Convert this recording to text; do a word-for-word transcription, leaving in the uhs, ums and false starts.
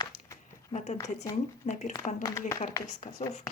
na ten tydzień. Najpierw będą dwie karty wskazówki.